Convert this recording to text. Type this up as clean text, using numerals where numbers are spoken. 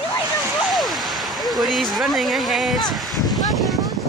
Woody's running ahead.